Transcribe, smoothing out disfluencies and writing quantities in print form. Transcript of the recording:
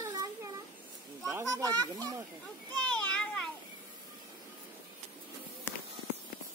బాగా కాదు.